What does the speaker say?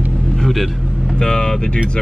Who did? The dudes that